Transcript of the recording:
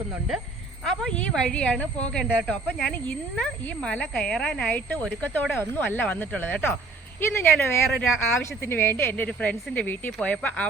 അപ്പോൾ ഈ വഴിയാണ് പോകേണ്ടത് കേട്ടോ. അപ്പോൾ ഞാൻ ഇന്ന് ഈ മല കയറാനായിട്ട് ഒരുക്കത്തോടെ ഒന്നും അല്ല വന്നിട്ടുള്ളത് കേട്ടോ. ഇന്ന് ഞാൻ വേറൊരു ആവശ്യത്തിന് വേണ്ടി എന്റെ ഒരു ഫ്രണ്ട്സിന്റെ വീട്ടിൽ പോയപ്പോൾ.